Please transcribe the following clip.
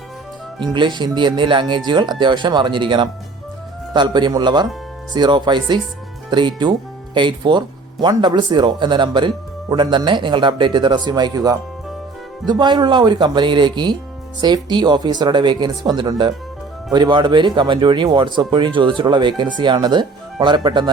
English, Hindi എന്നീ ലാംഗ്വേജുകൾ അത്യാവശ്യം അറിഞ്ഞിരിക്കണം. താല്പര്യമുള്ളവർ 0563284100 എന്ന നമ്പറിൽ ഉടൻ തന്നെ നിങ്ങളുടെ അപ്ഡേറ്റ് ചെയ്ത റെസ്യൂം അയയ്ക്കുക. ദുബായിലുള്ള ഒരു കമ്പനിയിലേക്ക് സേഫ്റ്റി ഓഫീസറുടെ വേക്കൻസി വന്നിട്ടുണ്ട്. ഒരുപാട് പേര് കമൻറ്റ് വഴിയും വാട്സപ്പ് വഴിയും ചോദിച്ചിട്ടുള്ള വേക്കൻസിയാണിത്. വളരെ പെട്ടെന്ന്.